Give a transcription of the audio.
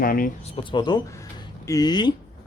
Nami spod spodu i.